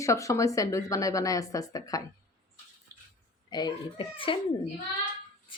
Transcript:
সবসময় স্যান্ডউইচ বানায় বানায় আস্তে আস্তে খাই। এই দেখছেন।